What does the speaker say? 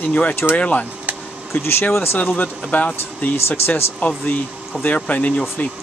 At your airline. Could you share with us a little bit about the success of the airplane in your fleet?